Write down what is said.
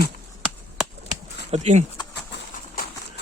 Hadi in.